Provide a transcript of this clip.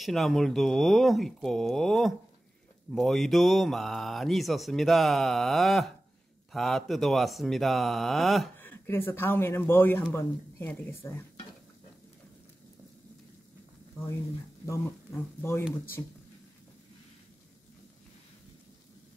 취나물도 있고 머위도 많이 있었습니다. 다 뜯어왔습니다. 그래서 다음에는 머위 한번 해야 되겠어요. 머위는 너무 머위 무침.